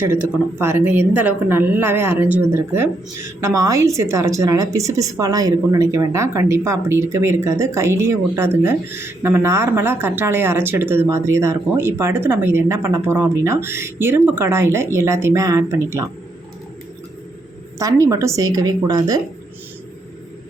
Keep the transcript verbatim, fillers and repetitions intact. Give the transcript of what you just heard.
எடுத்துக்கணும். பாருங்கள், எந்த அளவுக்கு நல்லாவே அரைஞ்சி வந்திருக்கு. நம்ம ஆயில் சேர்த்து அரைச்சதுனால பிசு பிசுப்பாலாம் இருக்கும்னு நினைக்க வேண்டாம். கண்டிப்பாக அப்படி இருக்கவே இருக்காது. கையிலேயே ஒட்டாதுங்க. நம்ம நார்மலாக கற்றாழையை அரைச்சி எடுத்தது மாதிரியே தான் இருக்கும். இப்போ அடுத்து நம்ம இது என்ன பண்ண போகிறோம் அப்படின்னா, இரும்பு கடாயில் எல்லாத்தையுமே ஆட் பண்ணிக்கலாம். தண்ணி மட்டும் சேர்க்கவே கூடாது.